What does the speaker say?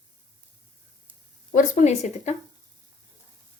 ஒரு ஸ்பூன் நெய் சேர்த்துக்கிட்டா.